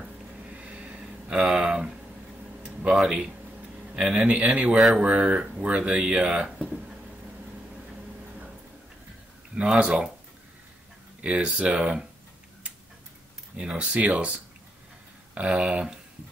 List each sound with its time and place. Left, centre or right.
0.5 s a sound: right
2.6 s tick-tock: right
3.0 s speech: centre; by 4.7 s right
4.7 s speech: centre
5.0 s speech: right
9.6 s speech: right
11.1 s speech: right
13.6 s speech: centre
15.4 s speech: right